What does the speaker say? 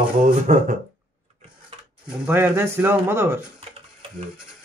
Bunda yerden silah alma da var. Evet.